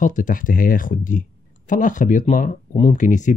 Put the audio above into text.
خط تحت هياخد دي. فالأخ بيطمع وممكن يسيب.